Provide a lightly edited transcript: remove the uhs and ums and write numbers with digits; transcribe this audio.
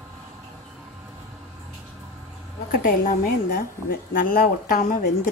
கொழுக்கட்டை எல்லாமே இந்த நல்லா ஒட்டாமல் வெந்து.